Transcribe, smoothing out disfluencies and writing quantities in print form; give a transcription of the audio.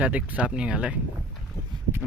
त्यात एक साप निघालाय.